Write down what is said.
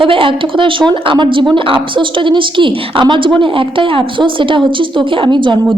তবে একটা কথা শোন, আমার জীবনে আফসোসটা জিনিস কি? আমার জীবনে একটাই আফসোস, সেটা হচ্ছে তোকে আমি জন্ম।